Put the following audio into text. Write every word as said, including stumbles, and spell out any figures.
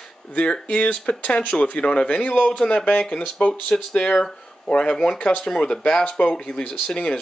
There is potential if you don't have any loads on that bank and this boat sits there, or I have one customer with a bass boat, he leaves it sitting in his